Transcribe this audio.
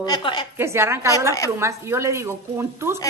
Que se ha arrancado las plumas. Y yo le digo, con tus